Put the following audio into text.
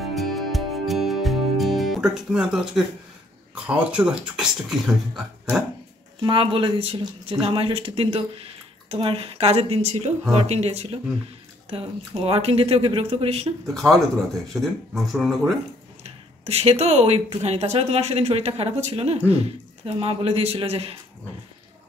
ওটা কি তুমি এত আজকে খাওয়াচ্ছ খাচ্ছ কেসটা কি? হ্যাঁ, মা বলে দিয়েছিল যে জামাই ষষ্ঠীর দিন তো তোমার কাজের দিন ছিল, ওয়ার্কিং ডে ছিল, তো ওয়ার্কিং ডেতে ওকে বিরক্ত করিস না। তো খাওয়ালে তো রাতে সেদিন মাংস রান্না করে? তো সে তো ওই একটুখানি, তাছাড়া তোমার সেদিন শরীরটা খারাপও ছিল না, তো মা বলে দিয়েছিল যে।